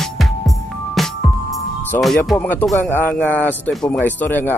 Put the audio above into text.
So, yan po, mga tugang, ang satuya po mga istorya nga.